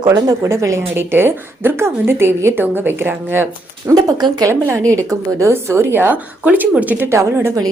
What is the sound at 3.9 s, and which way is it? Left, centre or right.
Speech, right.